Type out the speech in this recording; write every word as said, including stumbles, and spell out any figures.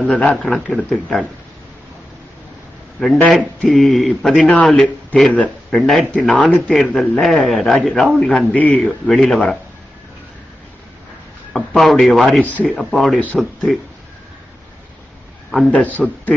வந்ததா கணக்கு எடுத்துக்கிட்டாங்க. ரெண்டாயிரத்தி பதினாலு தேர்தல், ரெண்டாயிரத்தி நாலு தேர்தலில் ராஜ ராகுல் காந்தி வெளியில வர, அப்பாவுடைய வாரிசு, அப்பாவுடைய சொத்து, அந்த சொத்து.